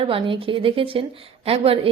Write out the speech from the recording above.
বানিয়ে খেয়ে দেখেছেন, একবার।